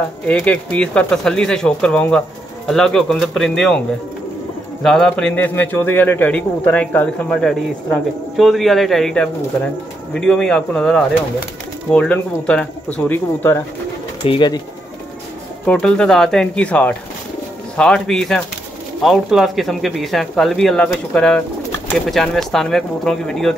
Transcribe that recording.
एक एक पीस का तसल्ली से शौक करवाऊंगा। अल्लाह के हुक्म से परिंदे होंगे ज़्यादा परिंदे इसमें। चौधरी वाले टैडी कबूतर हैं, 41 नंबर टैडी, इस तरह के चौधरी वाले टैडी टाइप कबूतर हैं। वीडियो में ही आपको नज़र आ रहे होंगे। गोल्डन कबूतर हैं, कसूरी कबूतर हैं। ठीक है जी। टोटल तादाद है इनकी 60 पीस हैं, आउट क्लास किस्म के पीस हैं। कल भी अल्लाह का शुक्र है कि 95-97 कबूतरों की वीडियो।